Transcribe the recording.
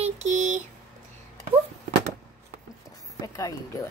Sneaky. Whoop. What the frick are you doing?